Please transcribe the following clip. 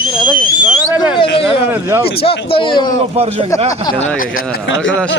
Zarar eder. Zarar eder ya. Bıçak dayı. Koparacaksın ha. Kenara gel kenara. Arkadaşlar.